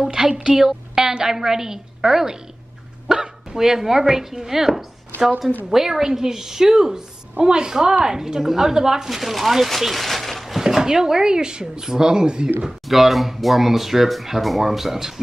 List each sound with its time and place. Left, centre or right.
0.0 s a woman's voice: centre
9.2 s speech: centre
9.7 s a sound: centre
10.8 s speech: centre
12.8 s speech: centre